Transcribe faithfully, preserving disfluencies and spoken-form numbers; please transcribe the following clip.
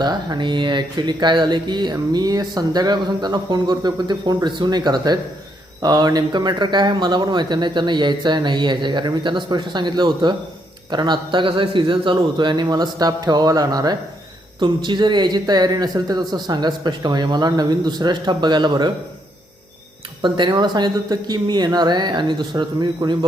आणि ॲक्च्युली काय झालं की मी संध्याकाळपासून त्यांना फोन करतोय, पण ते फोन रिसीव्ह नाही करत आहेत. अं, नेमकं मॅटर काय आहे मला पण माहिती नाही, त्यांना यायचं आहे नाही यायचं आहे. कारण मी त्यांना स्पष्ट सांगितलं होतं, कारण आत्ता कसं आहे, सीझन चालू होतो आहे आणि मला स्टाफ ठेवावा लागणार आहे. तुमची जर यायची तयारी नसेल तर तसं सांगा स्पष्ट, म्हणजे मला नवीन दुसरा स्टाफ बघायला बरं. पण त्यांनी मला सांगितलं होतं की मी येणार आहे आणि दुसरं तुम्ही कोणी.